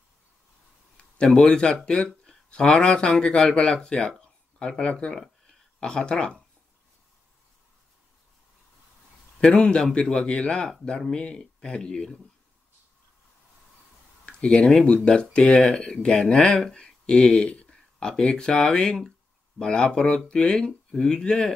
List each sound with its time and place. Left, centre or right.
1.4 s speech: centre
9.4 s speech: centre
10.2 s speech: centre
10.5 s speech: centre
14.2 s speech: centre